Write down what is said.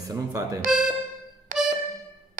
Non fate.